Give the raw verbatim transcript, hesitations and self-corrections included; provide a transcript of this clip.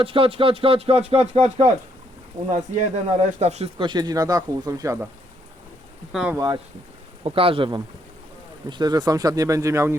Chodź, chodź, chodź, chodź, chodź, chodź, chodź, chodź. U nas jeden, a reszta wszystko siedzi na dachu u sąsiada. No właśnie. Pokażę wam. Myślę, że sąsiad nie będzie miał nic.